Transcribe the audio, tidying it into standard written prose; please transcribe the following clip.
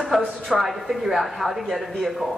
Supposed to try to figure out how to get a vehicle.